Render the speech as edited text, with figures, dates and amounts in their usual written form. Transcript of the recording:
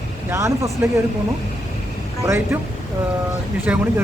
ഞാനും ഫസ്റ്റിലേക്ക് കയറി പോന്നു, ബ്രൈറ്റും നിഷയും കൂടി.